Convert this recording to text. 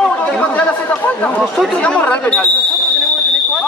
Nosotros tenemos real penal.